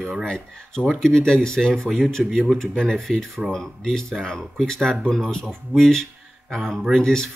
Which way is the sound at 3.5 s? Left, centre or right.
Centre.